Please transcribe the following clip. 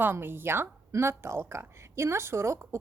Вами я, Наталка, і наш урок.